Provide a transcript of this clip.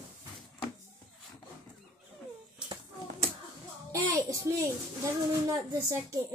Hey, it's me. Definitely not the second.